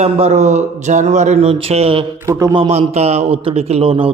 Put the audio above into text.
December, జనవరి నుంచే కుటుంబం అంతా ఒత్తిడికి లోనవుతుంది.